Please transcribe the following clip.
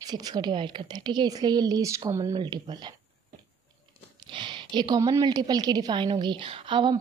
6 को डिवाइड करता है, ठीक है, इसलिए ये least common multiple है। ये कॉमन मल्टीपल की डिफाइन होगी। अब हम।